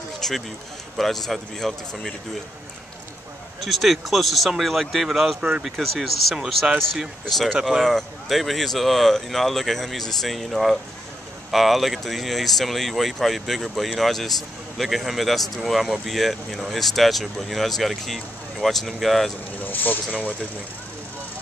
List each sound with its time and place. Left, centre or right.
0.2 s speech: centre
3.6 s speech: centre
7.2 s speech: centre
19.6 s speech: left